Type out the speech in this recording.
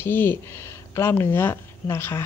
ที่กล้ามเนื้อนะคะ